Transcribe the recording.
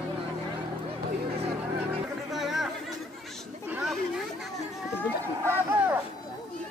Ketiga ya.